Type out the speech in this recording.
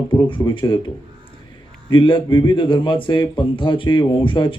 पूर्वक शुभेच्छा देतो. जिल्ह्यात विविध धर्माचे, पंथाचे, वंशाचे.